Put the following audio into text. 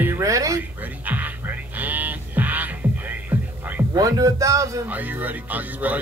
You ready? Ready? Ready? 1 to 1,000. Are you ready? Are you ready?